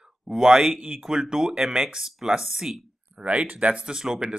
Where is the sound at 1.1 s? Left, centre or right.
Centre.